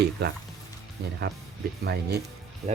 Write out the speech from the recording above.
ปีกหลัก นี่นะครับ บิดมาอย่างนี้